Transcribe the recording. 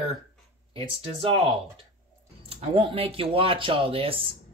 It's dissolved. I won't make you watch all this.